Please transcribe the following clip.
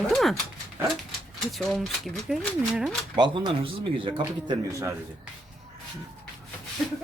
Oldu mu? He? Hiç olmuş gibi görünmüyor ama. Balkondan hırsız mı girecek? Kapı kilitlenmiyor sadece.